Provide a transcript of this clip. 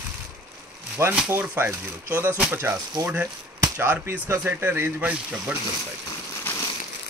1450, 1450 code है। 4 piece का set है, रेंज वाइज जबरदस्त आइटम।